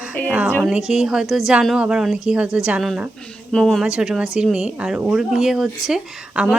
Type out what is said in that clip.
অনেকেই হয়তো জানো, আবার অনেকেই হয়তো জানো না। মৌ আমার ছোটো মাসির মেয়ে, আর ওর বিয়ে হচ্ছে আমার।